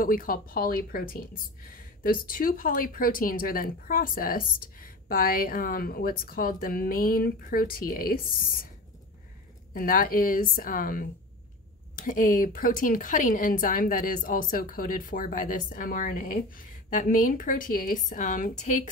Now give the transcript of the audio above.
What we call polyproteins. Those two polyproteins are then processed by what's called the main protease, and that is a protein cutting enzyme that is also coded for by this mRNA. That main protease takes